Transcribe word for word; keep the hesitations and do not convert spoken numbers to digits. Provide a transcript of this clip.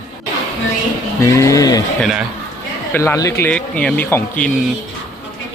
นี่เห็นไหม เป็นร้านเล็กๆเนี่ยมีของกิน